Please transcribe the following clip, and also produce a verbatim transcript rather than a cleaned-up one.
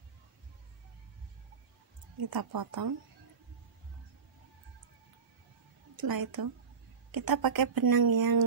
Kita potong. Setelah itu kita pakai benang yang